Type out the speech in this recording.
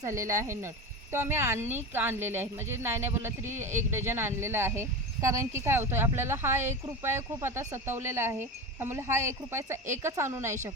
झालेला आहे नट, तो आम्ही आणि आणलेले आहे, म्हणजे नाही नाही बोलला तरी एक डझन आणलेला आहे. कारण की काय होतं, आपल्याला हा 1 रुपया खूप आता सतवलेला आहे, त्यामुळे हा 1 रुपयाचा एकच आणू नाही शकत.